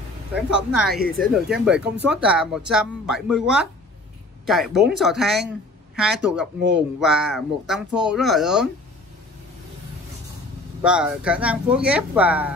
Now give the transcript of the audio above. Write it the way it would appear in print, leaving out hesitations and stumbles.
Sản phẩm này thì sẽ được trang bị công suất là 170W, chạy 4 sò than, 2 tụ lọc nguồn và một tăng phô rất là lớn. Và khả năng phối ghép và